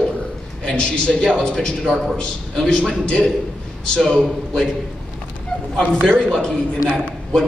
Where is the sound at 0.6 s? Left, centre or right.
Centre.